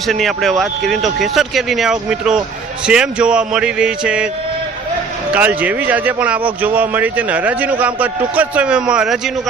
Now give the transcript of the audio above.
ની આપણે વાત કરીએ તો કેસર કેરીની આવક મિત્રો સેમ જોવા મળી રહી છે. કાલ જેવી જ આજે પણ આવક જોવા મળી છે અને હરાજીનું કામકાજ ટૂંક જ સમયમાં હરાજીનું.